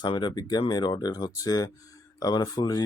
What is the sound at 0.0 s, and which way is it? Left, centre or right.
Speech, left.